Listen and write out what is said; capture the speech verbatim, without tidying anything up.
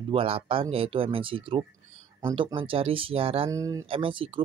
dua puluh delapan, yaitu M N C Group, untuk mencari siaran M N C Group.